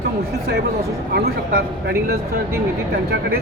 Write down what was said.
मुश्रीफ साहेबच आणू शकतात. गडहिंग्लजचं ती निधी त्यांच्याकडेच.